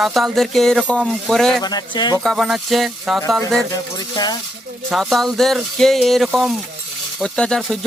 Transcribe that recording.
সাঁওতালদেরকে এরকম করে বোকা বানাচ্ছে। সাঁওতালদেরকে এরকম অত্যাচার সহ্য।